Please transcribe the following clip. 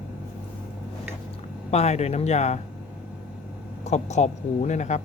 ป้ายโดยน้ำยา ขอบหูเนี่ยนะครับ